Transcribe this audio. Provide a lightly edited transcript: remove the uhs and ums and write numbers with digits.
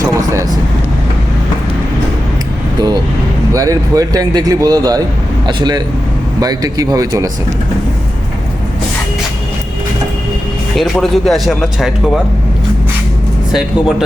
অবস্থায় আছে। তো গাড়ির ফুয়েল ট্যাঙ্ক দেখলে বোঝা যায় আসলে বাইকটা কীভাবে চলেছে। এরপরে যদি আসি আমরা সাইড কভারটা।